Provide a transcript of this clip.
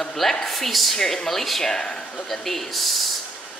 Black fish here in Malaysia. Look at this.